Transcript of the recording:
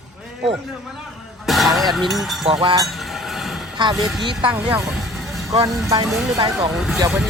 โอ้ ทางแอดมินบอกว่า ถ้าเวทีตั้งแล้วก่อนบ่ายโมงหรือบ่าย 2 เดี๋ยวเพิ่น